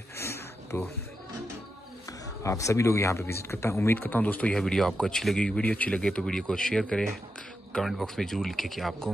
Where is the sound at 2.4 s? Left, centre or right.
Left.